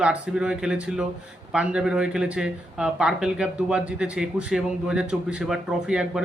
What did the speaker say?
আরসিবির হয়ে খেলেছিল, পাঞ্জাবের হয়ে খেলেছে, পার্পেল ক্যাপ দুবার জিতেছে 21-এ এবং 2024-এ, বা ট্রফি একবার।